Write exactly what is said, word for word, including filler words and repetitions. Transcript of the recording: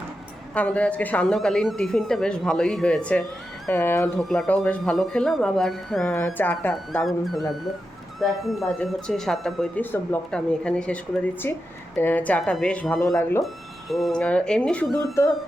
আমাদের আজকে সান্ধ্যকালীন টিফিনটা বেশ ভালোই হয়েছে, ধোকলাটাও বেশ ভালো খেলাম, আবার চাটা দারুণ ভালো লাগলো। তো এখন বাজে হচ্ছে সাতটা পঁয়ত্রিশ। তো ব্লগটা আমি এখানেই শেষ করে দিচ্ছি। চাটা বেশ ভালো লাগলো। এমনি শুধু তো।